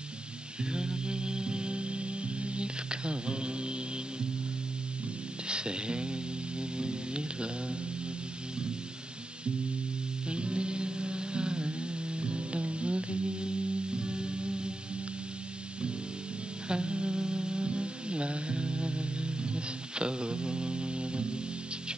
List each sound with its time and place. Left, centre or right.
0.7 s music: right
5.5 s a sound: right
6.8 s music: right
10.3 s music: right
16.6 s music: right